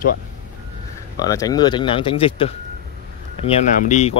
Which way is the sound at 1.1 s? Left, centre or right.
Centre.